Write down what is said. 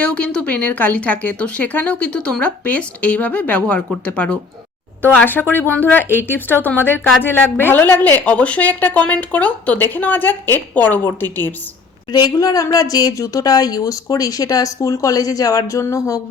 কিন্তু পেনের কালি থাকে, তো সেখানেও কিন্তু তোমরা পেস্ট এইভাবে ব্যবহার করতে পারো। তো আশা করি বন্ধুরা এই টিপসটাও তোমাদের কাজে লাগবে। ভালো লাগলে অবশ্যই একটা কমেন্ট করো। তো দেখে নেওয়া যাক এর পরবর্তী টিপস। রেগুলার আমরা যে জুতোটা ইউজ করি সেটা স্কুল কলেজে যাওয়ার জন্য হোক।